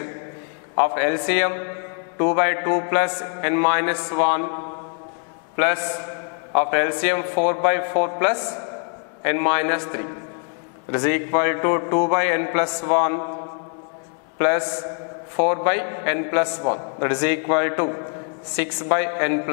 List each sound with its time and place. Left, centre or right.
0.7 s a man's voice: centre
5.6 s a man's voice: centre
14.4 s a man's voice: centre